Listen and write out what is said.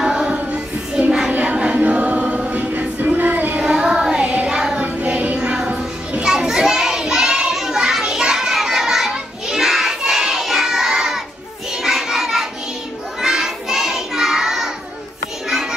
סימן לבנות, ייכנסו לאוהל אבות ואימהות, ייכנסו לליבנו החידות הטובות, עם מעשי אבות, סימן לבנים ומעשי אמהות, סימן.